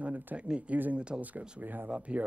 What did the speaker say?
Kind of technique using the telescopes we have up here.